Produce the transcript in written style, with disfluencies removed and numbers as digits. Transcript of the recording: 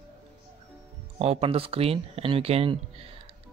Open the screen and we can